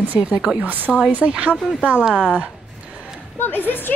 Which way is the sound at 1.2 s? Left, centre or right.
Right.